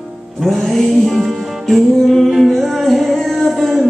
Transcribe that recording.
Bright in the heaven.